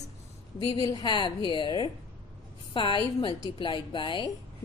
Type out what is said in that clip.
We will have here 5 multiplied by